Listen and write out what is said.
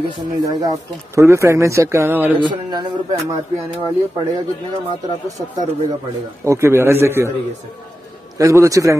से मिल जाएगा आपको। थोड़ी भी फ्रेगनेंस चेक कराना हमारे। 199 रुपए MRP आने वाली है। पड़ेगा कितने का? मात्र आपको 70 रुपए का पड़ेगा। ओके भैया, गाइस देखिए तरीके से। गाइस बहुत अच्छी।